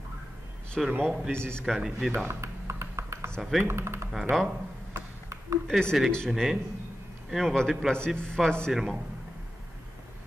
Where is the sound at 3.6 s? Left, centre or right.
Right.